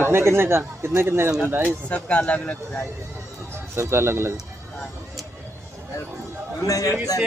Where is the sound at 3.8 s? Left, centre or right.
Right.